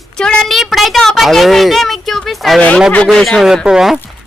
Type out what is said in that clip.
చూడండి, ఇప్పుడైతే ఓపెన్ చేసి అయితే మీకు చూపిస్తాను. అది ఎలా బుక్ చేసినావు చెప్పవా?